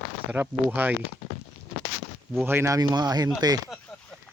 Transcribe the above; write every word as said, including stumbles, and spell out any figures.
Sarap buhay. Buhay naming mga ahente.